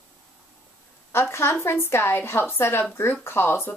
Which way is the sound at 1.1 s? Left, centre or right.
Left.